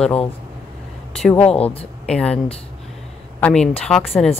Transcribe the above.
Little too old, and I mean, Toxxin is